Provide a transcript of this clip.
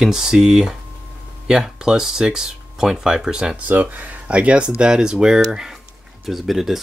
Can see, yeah, plus 6.5%. So I guess that is where there's a bit of